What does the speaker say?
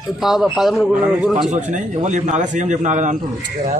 13 గురించి వచ్చినాయి. ఎవరు చెప్పినా సీఎం చెప్పినా కదా అంటుండు.